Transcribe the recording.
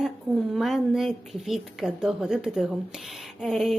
У мене квітка догори дригом.